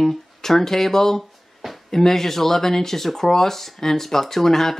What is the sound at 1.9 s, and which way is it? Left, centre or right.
Speech, centre.